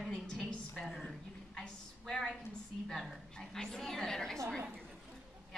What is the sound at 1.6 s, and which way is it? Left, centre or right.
Speech, centre.